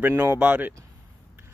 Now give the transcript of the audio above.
Know about it.